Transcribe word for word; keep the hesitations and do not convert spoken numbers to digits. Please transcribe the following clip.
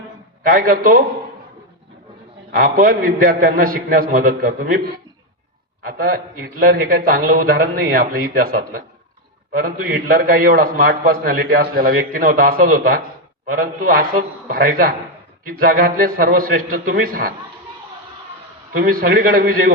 काय करतो आपण? विद्यार्थ्यांना शिकण्यास मदत करतो. मी आता हिटलर हे काय चांगलं उदाहरण नाही आहे आपल्या इतिहासातलं, परंतु हिटलर काही एवढा स्मार्ट पर्सनॅलिटी असलेला व्यक्ती नव्हता, असाच होता. परंतु असंच भरायचा की जगातले सर्वश्रेष्ठ तुम्हीच आहात, तुम्ही सगळीकडे विजयी.